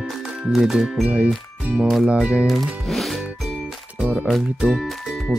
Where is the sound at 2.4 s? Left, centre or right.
Centre.